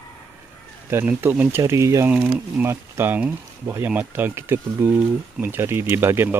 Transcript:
Dan untuk mencari yang matang, buah yang matang, kita perlu mencari di bahagian bawah.